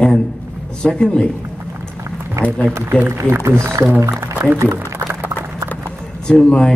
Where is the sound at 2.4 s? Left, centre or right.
Right.